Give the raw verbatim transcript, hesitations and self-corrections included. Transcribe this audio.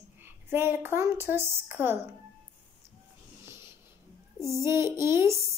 Welcome to school. This is.